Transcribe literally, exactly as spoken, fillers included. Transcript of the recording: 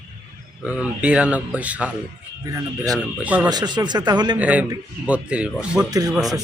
উম, বিরানব্বই সাল। বিরানব্বই। বিরানব্বই। কয় বছর চলছে তাহলে মোটামুটি? বত্রিশ বছর। বত্রিশ বছর।